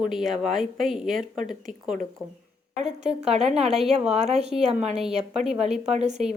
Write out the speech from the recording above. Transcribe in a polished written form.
கூடிய வாய்ப்பை ஏற்படுத்தி கொடுக்கும். அடுத்து கடன் அடைய வாராகி அம்மனை எப்படி வழிபாடு செய்வது?